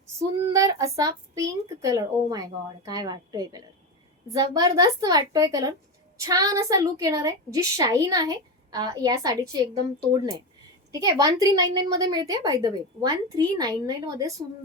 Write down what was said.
सुंदर असा pink colour. Oh my God, काय वाटतोय कलर, जबरदस्त वाटतोय कलर. छान असा लुक येणार आहे. जी शाईन आहे या साडीची एकदम तोड नाही. ठीक आहे, 1399 मध्ये मिळते. By the way, 1399 मध्ये सुंदर.